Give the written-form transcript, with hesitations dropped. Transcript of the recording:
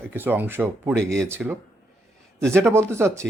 কিছু অংশ পুড়ে গিয়েছিল। যেটা বলতে চাচ্ছি,